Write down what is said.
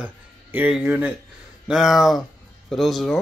Air unit. Now, for those who don't